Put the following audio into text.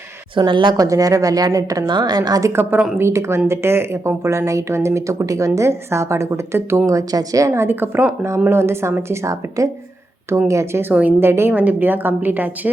So நல்லா கொஞ்ச நேரம் விளையாண்டுட்டு இருந்தான். அண்ட் அதுக்கப்புறம் வீட்டுக்கு வந்துட்டு எப்பவும் போல் நைட்டு வந்து மித்துக்குட்டிக்கு வந்து சாப்பாடு கொடுத்து தூங்க வச்சாச்சு. அண்ட் அதுக்கப்புறம் நாமளும் வந்து சமைச்சு சாப்பிட்டு தூங்கியாச்சு. ஸோ இந்த டே வந்து இப்படி தான் கம்ப்ளீட் ஆச்சு.